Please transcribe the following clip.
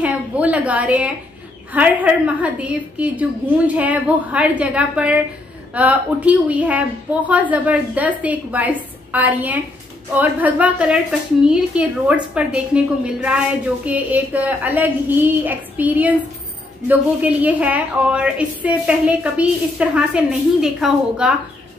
है वो लगा रहे हैं। हर हर महादेव की जो गूंज है वो हर जगह पर उठी हुई है। बहुत ज़बरदस्त एक वाइब्स आ रही हैं और भगवा कलर कश्मीर के रोड्स पर देखने को मिल रहा है, जो कि एक अलग ही एक्सपीरियंस लोगों के लिए है और इससे पहले कभी इस तरह से नहीं देखा होगा।